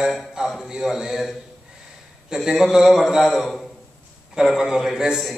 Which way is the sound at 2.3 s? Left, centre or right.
Centre.